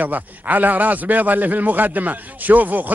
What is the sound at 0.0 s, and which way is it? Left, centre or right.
A man's voice, right.